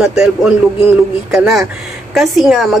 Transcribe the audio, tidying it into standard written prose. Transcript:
Na 12 on, luging-lugi ka na. Kasi nga,